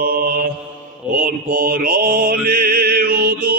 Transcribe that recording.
On poroli.